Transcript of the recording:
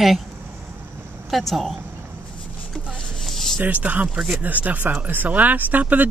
Okay, that's all. Goodbye. There's the humper getting the stuff out. It's the last stop of the